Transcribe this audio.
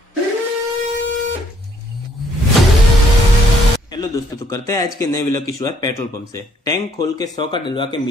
Hello दोस्तों, तो करते हैं आज के नए व्लॉग की शुरुआत पेट्रोल पंप से। टैंक खोल के 100 का डलवा के।